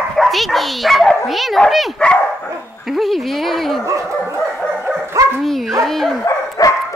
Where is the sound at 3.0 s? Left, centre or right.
Centre.